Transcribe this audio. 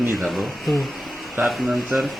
मी झालो. 7 नंतर.